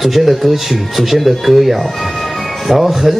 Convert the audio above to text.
祖先的歌曲、祖先的歌谣，然后很。